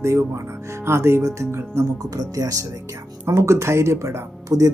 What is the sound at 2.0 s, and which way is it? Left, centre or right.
Speech, right.